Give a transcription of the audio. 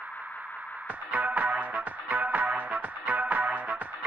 (no speech)